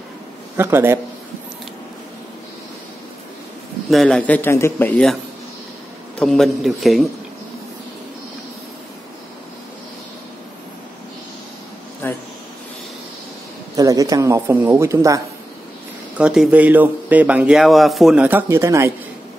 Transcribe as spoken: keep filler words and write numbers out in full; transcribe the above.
Rất là đẹp. Đây là cái trang thiết bị thông minh điều khiển. Đây. Đây là cái căn một phòng ngủ của chúng ta. Có tivi luôn. Đây bàn giao full nội thất như thế này.